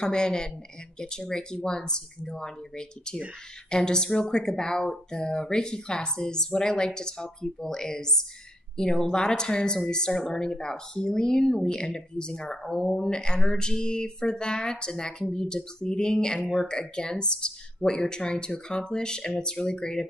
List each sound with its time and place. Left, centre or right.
0.0 s speech: centre
3.7 s speech: centre